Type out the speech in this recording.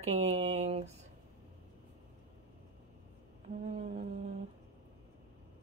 Markings.